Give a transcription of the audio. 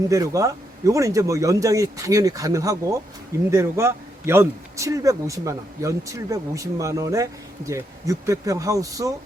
임대료가 요거는 이제 뭐 연장이 당연히 가능하고 임대료가 연 750만 원, 연 750만 원에 이제 600평 하우스.